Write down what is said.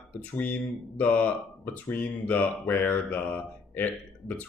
Between the where the it.